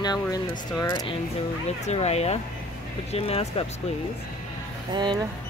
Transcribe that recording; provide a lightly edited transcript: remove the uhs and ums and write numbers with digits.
Now we're in the store and we're with Zariah. Put your mask up, please. And